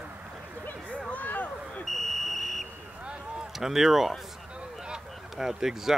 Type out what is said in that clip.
And they're off at exactly.